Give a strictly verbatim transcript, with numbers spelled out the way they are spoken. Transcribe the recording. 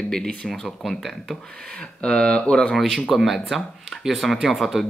Bellissimo, sono contento. Uh, ora sono le cinque e mezza. Io stamattina ho fatto.